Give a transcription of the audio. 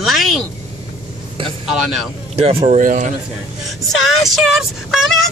Lane. That's all I know. Girl, for real. I'm just kidding. Starships.